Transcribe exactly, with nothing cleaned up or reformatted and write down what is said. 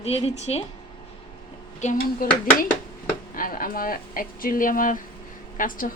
দিয়ে দিচ্ছি, কেমন করে দিই। আর আমার অ্যাকচুয়ালি আমার কাজটা।